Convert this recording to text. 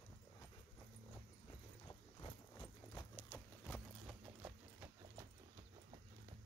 (no speech)